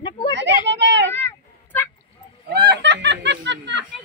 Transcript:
Nakuha. Ade, ade, ade. Okay.